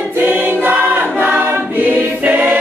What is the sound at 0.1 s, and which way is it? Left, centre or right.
Choir, right.